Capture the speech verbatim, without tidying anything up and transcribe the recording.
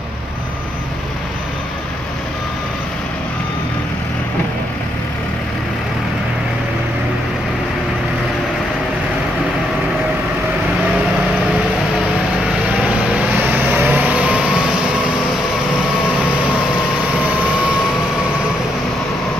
(no speech)